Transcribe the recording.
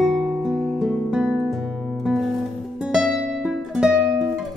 (no speech)